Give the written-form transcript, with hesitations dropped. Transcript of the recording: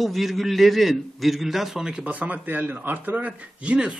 Bu virgüllerin, virgülden sonraki basamak değerlerini artırarak yine